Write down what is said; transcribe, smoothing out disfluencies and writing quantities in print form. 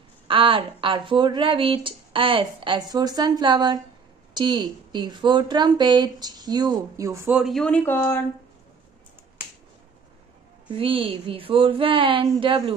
R, R for rabbit. S, S for sunflower. T, T for trumpet. U, U for unicorn. V, V for van. W.